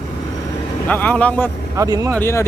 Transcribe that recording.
เอาลองเบิ่งเอาดินมาเอาดินเอา